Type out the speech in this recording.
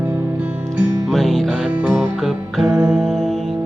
ไม่อาจบอกกับใคร